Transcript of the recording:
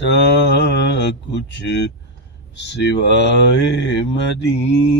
कुछ सिवाय मदीना।